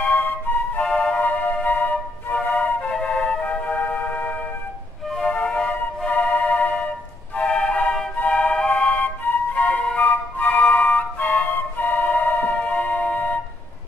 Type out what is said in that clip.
(no speech)